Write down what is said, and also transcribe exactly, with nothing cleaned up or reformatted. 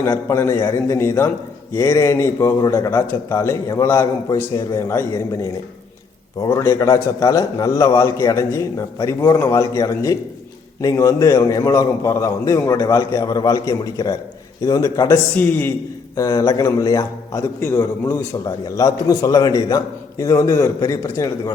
நற்பலனை அறிந்து நீதான் ஏரேனி போகருடைய கடாட்சத்தாலே யமலாகம் போய் சேர்வேனாய் எறும்பினேனே. போகருடைய கடாட்சத்தால் நல்ல வாழ்க்கை அடைஞ்சி, பரிபூர்ண வாழ்க்கை அடைஞ்சி நீங்கள் வந்து அவங்க யமலோகம் போகிறதா வந்து இவங்களுடைய வாழ்க்கையை அவர் வாழ்க்கையை முடிக்கிறார். இது வந்து கடைசி லக்னம் இல்லையா, அதுக்கு இது ஒரு முழு சொல்கிறார். எல்லாத்துக்கும் சொல்ல வேண்டியது தான் இது. வந்து இது ஒரு பெரிய பிரச்சனை எடுத்துக்க.